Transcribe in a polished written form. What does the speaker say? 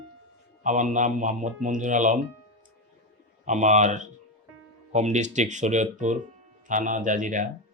আমার নাম মোহাম্মদ মঞ্জুর আলম। আমার হোম ডিস্ট্রিক্ট শরীয়তপুর, থানা জাজিরা।